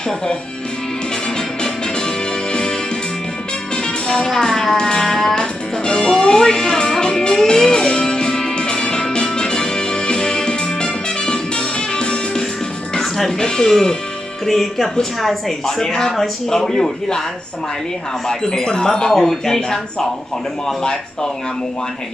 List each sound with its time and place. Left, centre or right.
1.4 s music: centre
3.8 s music: centre
13.2 s speech: centre
18.3 s speech: centre